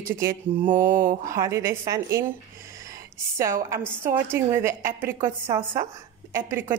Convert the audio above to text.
To get more holiday fun in. So I'm starting with the apricot salsa, apricot.